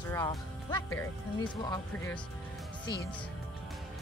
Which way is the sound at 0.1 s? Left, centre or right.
Centre.